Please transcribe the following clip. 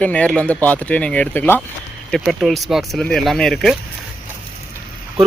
நேரில் வந்து பார்த்துட்டு நீங்கள் எடுத்துக்கலாம். டிப்பர் டூல்ஸ் பாக்ஸ்லேருந்து எல்லாமே இருக்குது.